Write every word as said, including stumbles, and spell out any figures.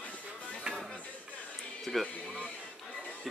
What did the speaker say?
这个。